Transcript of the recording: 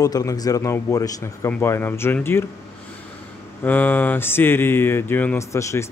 Роторных зерноуборочных комбайнов John Deere серии 96.